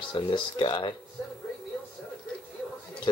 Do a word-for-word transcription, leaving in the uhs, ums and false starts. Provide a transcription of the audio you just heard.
Than this guy.